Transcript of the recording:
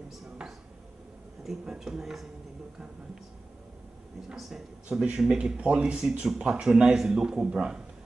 Themselves? Are they patronizing the local brands? I just said it. So they should make a policy to patronize the local brand.